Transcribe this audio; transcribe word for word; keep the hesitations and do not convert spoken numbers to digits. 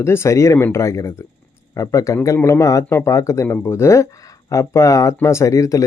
சரீரம் என்றாகிறது. அப்போ கண்கள் மூலமாக ஆத்மா பார்க்குதுன்னும் போது அப்போ ஆத்மா சரீரத்தில்.